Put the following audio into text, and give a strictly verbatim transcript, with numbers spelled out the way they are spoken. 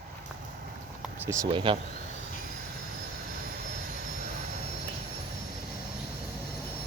สวยๆครับ